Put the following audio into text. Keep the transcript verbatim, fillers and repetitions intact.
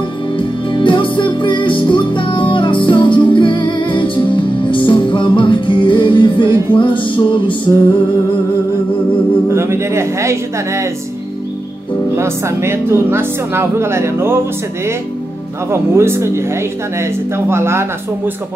Deus sempre escuta a oração de um crente. É só clamar que Ele vem com a solução. O nome dele é Regi Danese. Lançamento nacional, viu, galera? Novo C D, nova música de Regi Danese. Então vá lá na sua música.